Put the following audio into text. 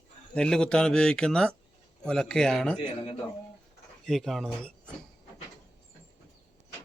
നെല്ല് കുത്താൻ ഉപയോഗിക്കുന്ന ഒലക്കയാണ് ഈ കാണുന്നത്.